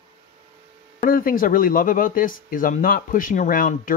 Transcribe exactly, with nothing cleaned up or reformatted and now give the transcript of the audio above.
One of the things I really love about this is I'm not pushing around dirt.